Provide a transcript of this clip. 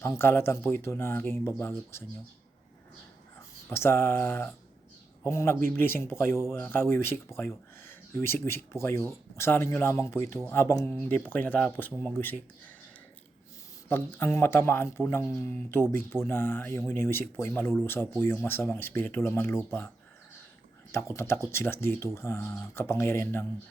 Pangkalatan po ito na aking ibabahagi po sa inyo. Basta kung nagbi-blessing po kayo, kawiwisik po kayo, wiwisik-wisik po kayo, usalin nyo lamang po ito habang hindi po kayo natapos mo magwisik. Pag ang matamaan po ng tubig po na yung winiwisik po ay malulusaw po yung masamang espiritu, laman lupa. Takot na takot sila dito, kapangyarihan ng